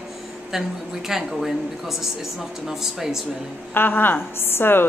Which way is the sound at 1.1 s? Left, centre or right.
Centre.